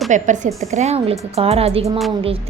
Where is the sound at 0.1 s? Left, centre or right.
Right.